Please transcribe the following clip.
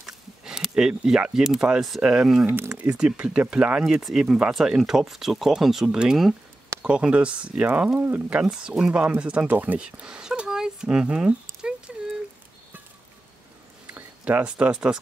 Ja, jedenfalls ist der Plan jetzt eben, Wasser in den Topf zu kochen zu bringen. Kochendes, ja, ganz unwarm ist es dann doch nicht. Schon heiß. Mhm. Dass das